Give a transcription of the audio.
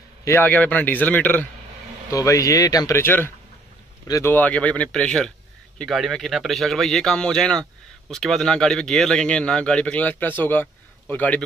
ये आ गया भाई अपना डीजल मीटर, तो भाई ये टेम्परेचर, और ये दो आ गए भाई अपने प्रेशर कि गाड़ी में कितना प्रेशर। अगर भाई ये काम हो जाए ना, उसके बाद ना गाड़ी पे गियर लगेंगे, ना गाड़ी पे क्लच प्रेस होगा और गाड़ी।